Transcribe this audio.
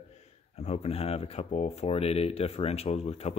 I'm hoping to have a couple 488 differentials with a couple